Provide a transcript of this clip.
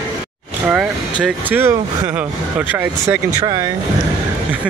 All right, take two. I'll try it second try.